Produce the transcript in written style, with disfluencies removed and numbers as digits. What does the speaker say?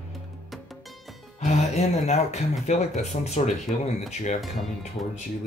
In and outcome, I feel like that's some sort of healing that you have coming towards you,